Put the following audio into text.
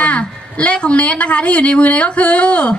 เลขของเนทนะคะ ที่อยู่ในมือเนทก็คือ